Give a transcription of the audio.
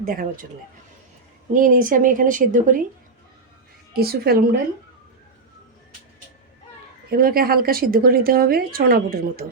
দেখানোর জন্য। নিয়ে নিয়েছি আমি এখানে সিদ্ধ করি কিছু ফেলম ডাল। এগুলোকে হালকা সিদ্ধ করে নিতে হবে চনা বুটের মতো।